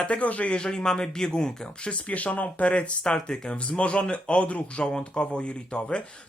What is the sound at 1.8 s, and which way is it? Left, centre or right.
Speech, left.